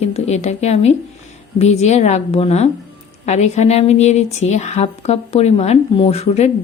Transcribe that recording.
কিন্তু এটাকে আমি ভিজিয়ে রাখবো না। আর এখানে আমি দিয়ে দিচ্ছি হাফ কাপ পরিমাণ মসুরের।